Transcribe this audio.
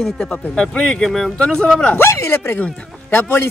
Este papel. Explíqueme, ¿usted no sabe hablar? Vuelvo y le pregunto. La policía.